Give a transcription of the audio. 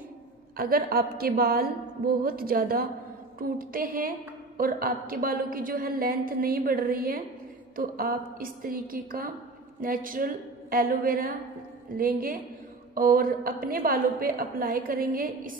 अगर आपके बाल बहुत ज़्यादा टूटते हैं और आपके बालों की जो है लेंथ नहीं बढ़ रही है तो आप इस तरीके का natural aloe vera लेंगे और अपने बालों पे अप्लाई करेंगे। इस।